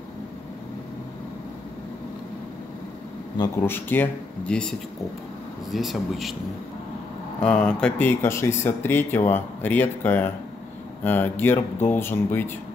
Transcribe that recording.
На кружке 10 коп. Здесь обычные. Копейка 63-го, редкая. Герб должен быть.